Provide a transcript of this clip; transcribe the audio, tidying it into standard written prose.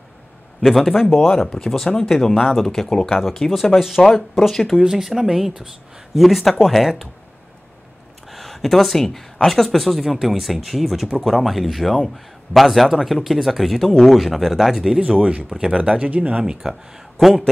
Levanta e vai embora, porque você não entendeu nada do que é colocado aqui, você vai só prostituir os ensinamentos. E ele está correto. Então, assim, acho que as pessoas deviam ter um incentivo de procurar uma religião baseada naquilo que eles acreditam hoje, na verdade deles hoje, porque a verdade é dinâmica. Com o